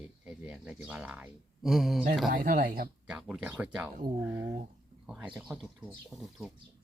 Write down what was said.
ไอ้แดงได้จะว่าหลาย อืม ได้หลายเท่าไหร่ครับ จากบริจาคพระเจ้า โอ้ เขาให้แต่คนถูกๆคนถูก